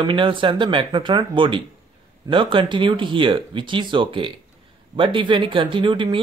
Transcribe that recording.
Terminals and the magnetron body. No continuity here, which is okay. But if any continuity means